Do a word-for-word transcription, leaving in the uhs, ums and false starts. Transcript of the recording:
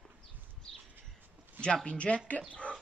Jumping jack.